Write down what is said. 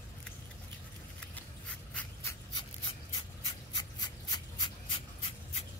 (no speech)